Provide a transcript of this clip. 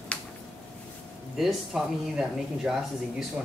This taught me that making drafts is a useful